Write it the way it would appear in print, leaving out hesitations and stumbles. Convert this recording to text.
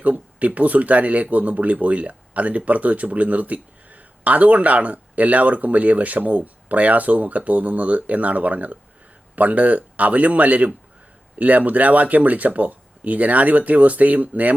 ടിപ്പു സുൽത്താനിലേക്കും ഒന്നും പുള്ളി പോയില്ല. അതിന്റെ ഇപ്പുറത്ത് വെച്ച് പുള്ളി നിർത്തി. അതുകൊണ്ടാണ് എല്ലാവർക്കും വലിയ വിഷമവും പ്രയാസവുമൊക്കെ തോന്നുന്നത് എന്നാണ് പറഞ്ഞത്. പണ്ട് അവലും മലരും ഇല്ല മുദ്രാവാക്യം വിളിച്ചപ്പോൾ ഈ ജനാധിപത്യ വ്യവസ്ഥയും നിയമ